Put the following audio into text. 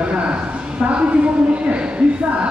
Nah, tapi cuma kulitnya bisa.